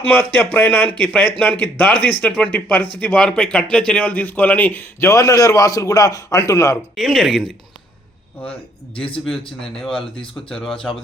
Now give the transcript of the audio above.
ఆత్మహత్య ప్రయత్నానికి దారితీసినటువంటి పరిస్థితి. వారిపై కఠిన చర్యలు తీసుకోవాలని జవహర్ నగర్ వాసులు కూడా అంటున్నారు. ఏం జరిగింది? జేసీబీ వచ్చిందండి, వాళ్ళు తీసుకొచ్చారు. ఆ చేప.